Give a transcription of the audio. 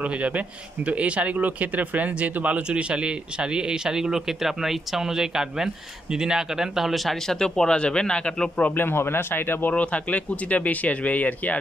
হয়ে যাবে। কিন্তু এই শাড়িগুলোর ক্ষেত্রে ফ্রেন্ডস, যেহেতু বালুচুরি শাড়ি, এই শাড়িগুলোর ক্ষেত্রে আপনার ইচ্ছা অনুযায়ী কাটবেন। যদি না কাটেন তাহলে শাড়ির সাথেও পরা যাবে, না কাটলেও প্রবলেম হবে না। শাড়িটা বড় থাকলে কুচিটা বেশি আসবে এই আর কি। আর